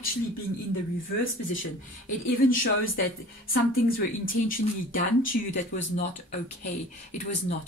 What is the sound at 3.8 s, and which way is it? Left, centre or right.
Speech, left.